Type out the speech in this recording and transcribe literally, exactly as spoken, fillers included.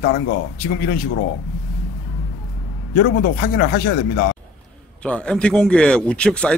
다른 거 지금 이런 식으로 여러분도 확인을 하셔야 됩니다. 자, 엠티 공구의 우측 사이드.